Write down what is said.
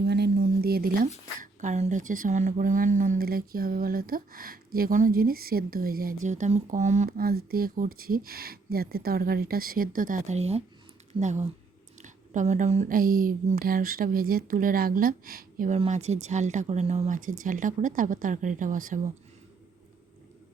পরিমাণে নুন দিয়ে দিলাম। কারণটা হচ্ছে সামান্য পরিমাণ নুন দিলে কী হবে বলো তো, যে কোনো জিনিস সেদ্ধ হয়ে যায়। যেহেতু আমি কম আঁচ দিয়ে করছি যাতে তরকারিটা সেদ্ধ তাড়াতাড়ি হয়। দেখো টমেটো এই ঢ্যাঁড়সটা ভেজে তুলে রাখলাম। এবার মাছের ঝালটা করে নেবো। মাছের ঝালটা করে তারপর তরকারিটা বসাবো।